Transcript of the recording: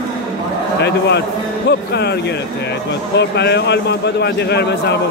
ادوارد پوپ قرار گرفته. ادوارد پوپ برای آلمان با دوبندی قرمز در.